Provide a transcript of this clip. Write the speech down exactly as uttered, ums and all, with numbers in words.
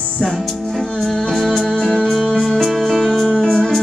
さ。